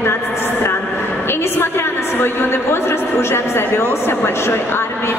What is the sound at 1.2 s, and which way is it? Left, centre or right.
A woman's voice, left.